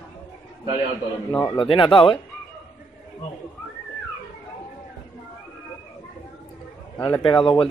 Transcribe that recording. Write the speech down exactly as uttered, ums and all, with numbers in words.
Está liado todo lo mismo. No, lo tiene atado, ¿eh? Ahora le pega dos vueltas.